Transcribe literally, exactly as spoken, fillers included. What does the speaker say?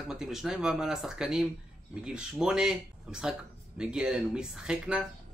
מתאים לשניים ומעלה שחקנים מגיל שמונה. המשחק מגיע אלינו משחקנה.